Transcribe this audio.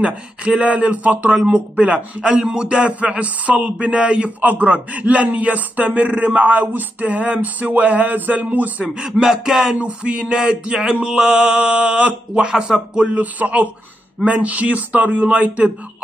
خلال الفترة المقبلة. المدافع الصلب نايف أجرد لن يستمر مع وست هام سوى هذا الموسم، مكانه في نادي عملاق وحسب كل الصحف مانشستر يونايتد.